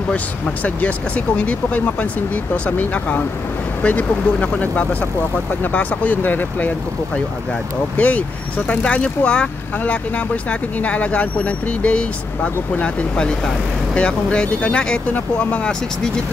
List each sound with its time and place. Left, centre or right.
0.7 s speech: left
8.0 s speech: left